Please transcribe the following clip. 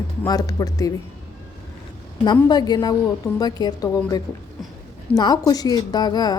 ಮರ್ತು ಬಿಡ್ತೀವಿ. ನಮ್ಮ ಬಗ್ಗೆ ನಾವು ತುಂಬ ಕೇರ್ ತೊಗೊಬೇಕು. ನಾವು ಖುಷಿ ಇದ್ದಾಗ.